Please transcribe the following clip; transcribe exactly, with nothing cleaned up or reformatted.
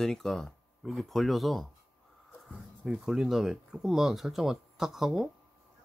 되니까 여기 벌려서 여기 벌린 다음에 조금만 살짝만 탁 하고.